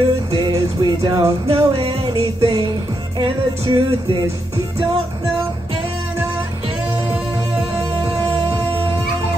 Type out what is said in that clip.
Truth is we don't know anything, and the truth is we don't know anything.